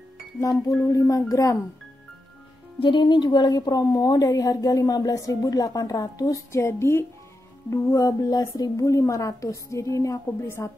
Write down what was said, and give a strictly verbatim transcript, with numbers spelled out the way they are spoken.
enam puluh lima gram. Jadi ini juga lagi promo dari harga lima belas ribu delapan ratus jadi dua belas ribu lima ratus. Jadi ini aku beli satu.